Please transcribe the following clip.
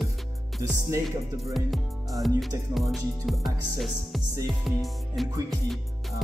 The snake of the brain, new technology to access safely and quickly.